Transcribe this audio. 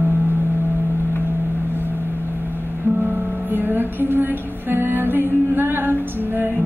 You're looking like you fell in love tonight.